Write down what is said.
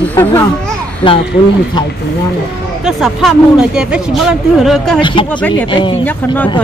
Là cũng thầy cũng nhau này. Cái sập phá mù là chơi bé chỉ mất lần thứ rồi cái chỉ qua bé này bé chỉ nhắc hắn nói.